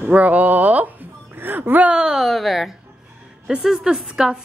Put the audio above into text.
Roll. Roll over. This is the scuff.